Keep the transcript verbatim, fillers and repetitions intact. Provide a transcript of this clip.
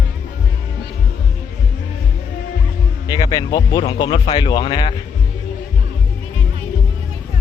นี่ก็เป็นบูธของกรมรถไฟหลวงนะฮะ